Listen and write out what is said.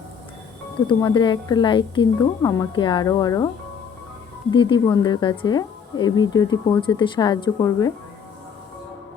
তো তোমাদের একটা লাইক কিন্তু আমাকে আরও আরও দিদি বোনদের কাছে এই ভিডিওটি পৌঁছতে সাহায্য করবে।